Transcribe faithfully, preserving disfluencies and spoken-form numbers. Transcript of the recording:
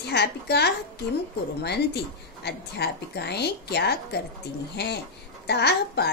अध्यापिकाः किं कुर्वन्ति? अध्यापिकाएं क्या करती हैं? ताः।